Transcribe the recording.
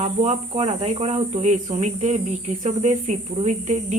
আবওয়াব কর আদায় করা হতো? এ শ্রমিকদের, বি কৃষকদের, সি পুরোহিতদের, ডি।